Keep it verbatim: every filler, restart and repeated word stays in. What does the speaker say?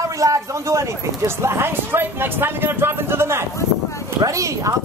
Relax, don't do anything. Just hang straight. Next time you're gonna drop into the net. Ready? I'll